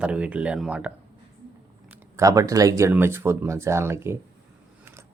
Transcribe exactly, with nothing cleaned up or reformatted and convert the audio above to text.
వీటిలో అనమాట. కాబట్టి లైక్ చేయడం మర్చిపోద్దు మన ఛానల్కి.